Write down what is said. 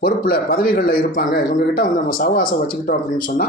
பொறுப்பில் பதவிகளில் இருப்பாங்க. இவங்ககிட்ட வந்து நம்ம சவகாசம் வச்சுக்கிட்டோம் அப்படின்னு சொன்னால்.